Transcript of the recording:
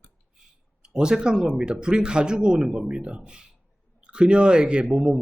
어색한 겁니다. Bring 가지고 오는 겁니다. 그녀에게 뭐뭐.